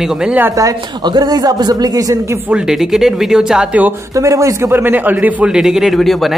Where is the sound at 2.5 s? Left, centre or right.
Centre.